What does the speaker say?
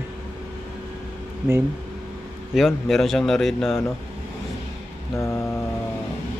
Main. Yun, meron siyang na-read na ano na.